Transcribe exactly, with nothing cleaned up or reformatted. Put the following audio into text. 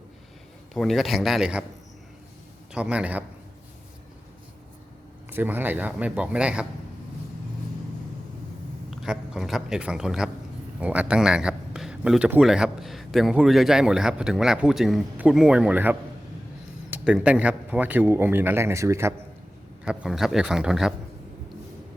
โทนนี้ก็แทงได้เลยครับ ชอบมากเลยครับ ซื้อมาเท่าไหร่แล้วไม่บอกไม่ได้ครับ ครับขอบคุณครับเอกฝั่งทนครับโอ้อัดตั้งนานครับไม่รู้จะพูดอะไรครับเตรียมมาพูดเยอะแยะหมดเลยครับพอถึงเวลาพูดจริงพูดมั่วไปหมดเลยครับ ตื่นเต้นครับเพราะว่าคิวโอมีนัดแรกในชีวิตครับ ครับขอบคุณครับเอกฝั่งทนครับ